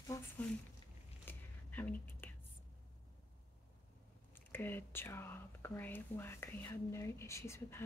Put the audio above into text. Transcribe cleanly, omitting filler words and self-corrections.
Last one. How many fingers? Good job. Great work. You had no issues with that.